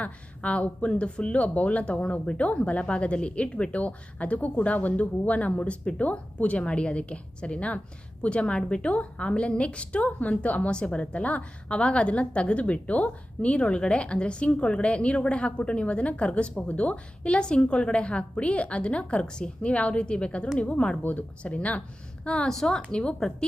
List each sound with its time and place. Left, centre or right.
0.0 s a woman's voice: left
21.0 s a woman's voice: left
22.4 s a woman's voice: centre